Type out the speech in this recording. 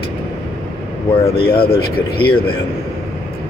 where the others could hear them.